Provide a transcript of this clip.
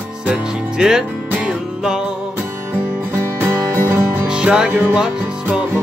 Said she didn't belong. A shy girl watches from.